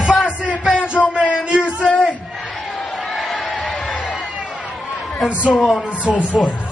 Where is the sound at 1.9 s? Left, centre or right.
Left.